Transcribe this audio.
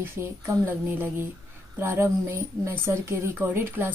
कम लगने लगी। प्रारंभ में मैं सर के रिकॉर्डेड क्लास।